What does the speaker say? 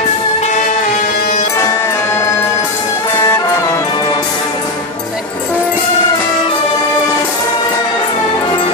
(no speech)